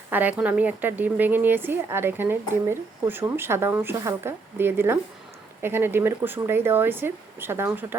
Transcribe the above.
আর এখন আমি একটা ডিম ভেঙে নিয়েছি, আর এখানে ডিমের কুসুম সাদা অংশ হালকা দিয়ে দিলাম। এখানে ডিমের কুসুমটাই দেওয়া হয়েছে, সাদা অংশটা।